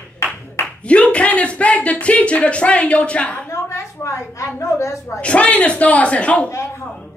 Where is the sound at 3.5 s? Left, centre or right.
Left.